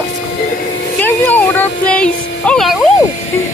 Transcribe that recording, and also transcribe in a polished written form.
Give me your order, please. Okay, ooh.